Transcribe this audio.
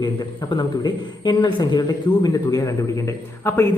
എന്ത്? അപ്പോൾ നമുക്കിവിടെ NL സംഖ്യകളുടെ ക്യൂബിന്റെ തുകയാണ് കണ്ടുപിടിക്കേണ്ടത്. അപ്പോൾ.